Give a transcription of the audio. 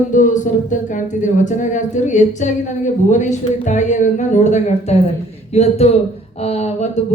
ಒಂದು ಸ್ವರೂಪದಲ್ಲಿ ಕಾಣ್ತಿದ್ದೀರಿ. ವಚನಗಾರ್ತಿಯರು ಹೆಚ್ಚಾಗಿ ನನಗೆ ಭುವನೇಶ್ವರಿ ತಾಯಿಯರನ್ನ ನೋಡ್ದಂಗೆ ಆಗ್ತಾ ಇದೆ ಇವತ್ತು. ಒಂದು.